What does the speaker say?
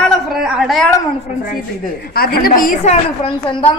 അടയാളമാണ് ഫ്രണ്ട്സ് ഇത്. അതിന്റെ പീസാണ് ഫ്രണ്ട്സ്. എന്താന്ന്.